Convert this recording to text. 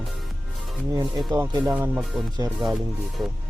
Ngayon, ito ang kailangan mag-on, sir, galing dito.